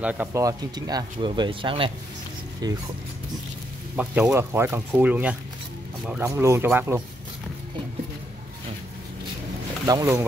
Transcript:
Là cặp loa 99A vừa về sáng nay thì bác chủ là khỏi cần khui luôn nha, bảo đóng luôn cho bác luôn. Đóng luôn.